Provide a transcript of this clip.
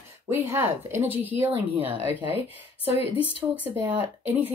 We have energy healing here, okay? So this talks about anything.